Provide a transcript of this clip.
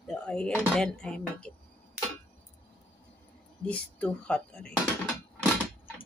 The oil, then I make it. This too hot already.